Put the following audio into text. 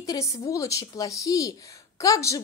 Сволочи плохие, как же.